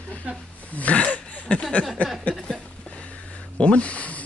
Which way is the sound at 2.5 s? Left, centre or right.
Centre.